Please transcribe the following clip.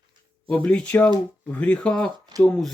Облічав в гріхах в тому.